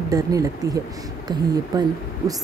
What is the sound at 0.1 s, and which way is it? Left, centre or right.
Speech, centre.